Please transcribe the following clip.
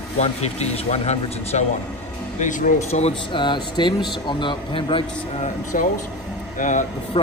150s, 100s and so on. These are all solid stems on the handbrakes themselves. The